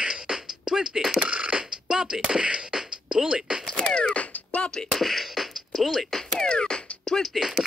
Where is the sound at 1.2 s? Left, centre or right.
Right.